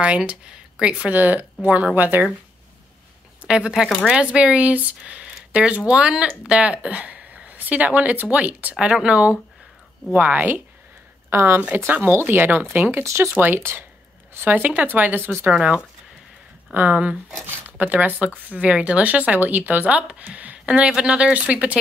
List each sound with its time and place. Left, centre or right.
0.0 s speech: centre
3.4 s a woman's voice: centre
11.2 s speech: right
11.7 s speech: right
13.0 s speech: right
13.3 s speech: right
15.5 s speech: centre